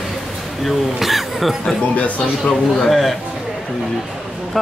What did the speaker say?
E o... Aí bombeia sangue pra algum lugar. É, entendi.